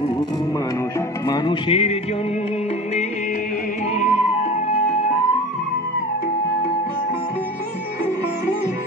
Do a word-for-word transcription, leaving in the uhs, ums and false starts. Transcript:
মানুষ মানুষের জন্যে।